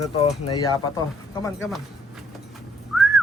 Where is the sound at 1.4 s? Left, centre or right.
Centre.